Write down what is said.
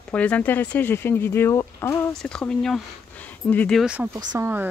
Pour les intéressés, j'ai fait une vidéo, oh c'est trop mignon, une vidéo 100%